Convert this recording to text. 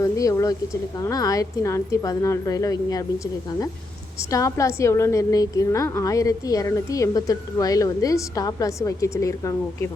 வந்து எவ்வளோ வைக்க சொல்லியிருக்காங்கன்னா 1414 ரூபாயில் வைங்க அப்படின்னு சொல்லியிருக்காங்க. ஸ்டாப் லாஸ் எவ்வளோ நிர்ணயிக்கிறதுனா 1288 ரூபாயில் வந்து ஸ்டாப் லாஸ் வைக்க சொல்லியிருக்காங்க. ஓகேவா?